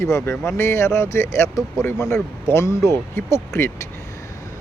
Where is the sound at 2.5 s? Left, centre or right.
Left.